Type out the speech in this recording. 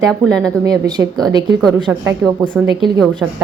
त्या फुलांना तुम्ही अभिषेक देखील करू शकता किंवा पुसून देखील घेऊ शकता.